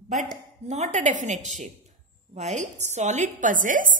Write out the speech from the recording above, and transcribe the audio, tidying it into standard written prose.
but not a definite shape, while solid possess